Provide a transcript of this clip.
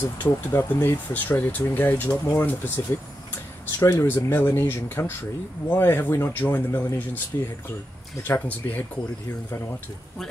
Have talked about the need for Australia to engage a lot more in the Pacific. Australia is a Melanesian country. Why have we not joined the Melanesian Spearhead Group, which happens to be headquartered here in Vanuatu? Well,